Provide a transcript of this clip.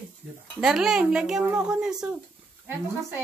Darling, lagyan mo ko ng soup. Eto kasi.